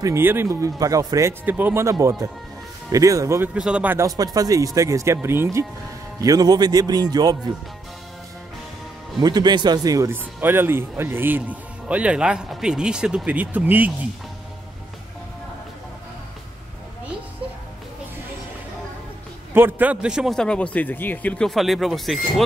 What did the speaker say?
Primeiro e pagar o frete, depois eu mando a bota. Beleza? Vou ver que o pessoal da Bardaus pode fazer isso, tá, guerreiros? Que é brinde. E eu não vou vender brinde, óbvio. Muito bem, senhoras e senhores. Olha ali, olha ele. Olha lá a perícia do perito MIG. Portanto, deixa eu mostrar pra vocês aqui aquilo que eu falei pra vocês.